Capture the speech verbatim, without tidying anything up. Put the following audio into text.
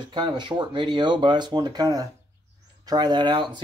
It's kind of a short video, but I just wanted to kind of try that out and see.